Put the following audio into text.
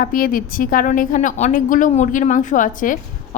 চাপিয়ে দিচ্ছি, কারণ এখানে অনেকগুলো মুরগির মাংস আছে।